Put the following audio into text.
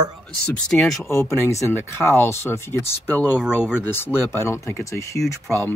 Substantial openings in the cowl, so if you get spillover over this lip, I don't think it's a huge problem.